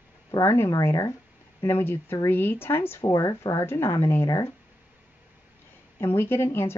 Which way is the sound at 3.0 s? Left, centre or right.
Left.